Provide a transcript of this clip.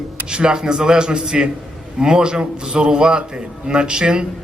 Шлях незалежності можемо взорувати на чин.